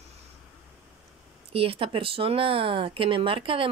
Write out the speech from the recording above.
Y esta persona que me marca de